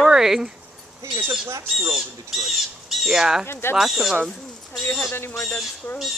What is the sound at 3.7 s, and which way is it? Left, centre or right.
Speech, centre.